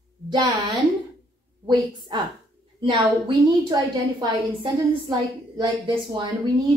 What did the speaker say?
Dan wakes up. Now, we need to identify in sentences like this one, we need